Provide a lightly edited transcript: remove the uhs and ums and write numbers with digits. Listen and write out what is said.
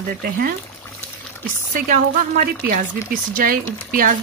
देते हैं। इससे क्या होगा, हमारी प्याज भी पिस जाए, प्याज।